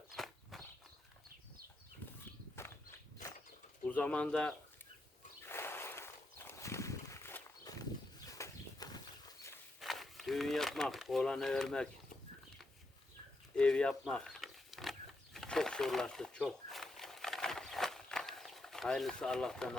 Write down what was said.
Bu zamanda düğün yapmak, oğlanı vermek, ev yapmak çok zorlaştı, çok. Hayırlısı Allah'tan.